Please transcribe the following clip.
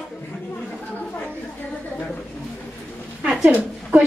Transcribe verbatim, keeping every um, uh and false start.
हाँ चलो।